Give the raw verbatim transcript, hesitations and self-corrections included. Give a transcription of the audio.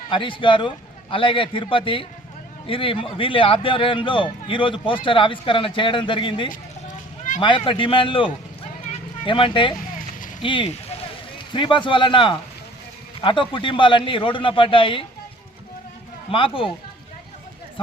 హరీష్ గారు, అలాగే తిరుపతి, ఇది వీళ్ళ ఆధ్వర్యంలో ఈరోజు పోస్టర్ ఆవిష్కరణ చేయడం జరిగింది. మా యొక్క డిమాండ్లు ఏమంటే, ఈ ఫ్రీ బస్ వలన ఆటో కుటుంబాలన్నీ రోడ్డున పడ్డాయి. మాకు.